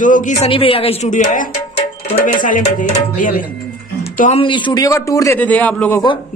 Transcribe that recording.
जो कि सनी भैया का स्टूडियो है। थोड़ा भैया साइलेंट हो जाइए भैया। तो हम स्टूडियो का टूर देते थे आप लोगों को।